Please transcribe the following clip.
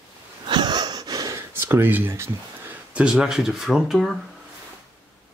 It's crazy actually. This is actually the front door.